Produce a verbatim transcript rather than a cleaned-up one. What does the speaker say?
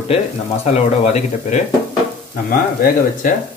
இந்த மசாலாவோட வதக்கிட்ட பிறகு நம்ம வேக வச்ச